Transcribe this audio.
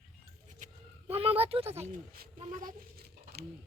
মামা বাচু তো তাই মামা দাদু।